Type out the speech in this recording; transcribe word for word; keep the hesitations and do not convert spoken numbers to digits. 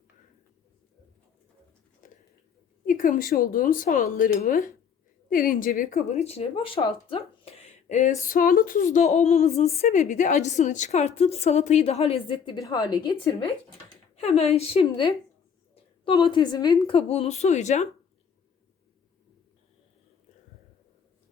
Yıkamış olduğum soğanlarımı derince bir kabın içine boşalttım. E, soğanı tuzla ovmamızın sebebi de acısını çıkartıp salatayı daha lezzetli bir hale getirmek. Hemen şimdi domatesimin kabuğunu soyacağım.